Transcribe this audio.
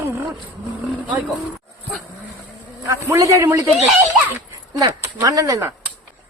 നോക്കോ. മുള്ളിച്ചേടി മുള്ളിച്ചേടി. എന്നാ മണ്ണെണ്ണ എന്നാ.